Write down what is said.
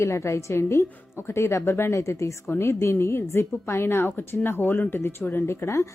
ఇలా ట్రై చేయండి. ఒకటి రబ్బర్ బ్యాండ్ అయితే తీసుకొని దీన్ని జిప్ పైన ఒక చిన్న హోల్ ఉంటుంది చూడండి ఇక్కడ.